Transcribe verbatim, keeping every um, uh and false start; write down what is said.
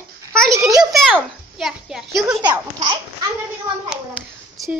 Harley, can you film? Yeah, yeah. You can film, okay? I'm gonna be the one playing with them. Two.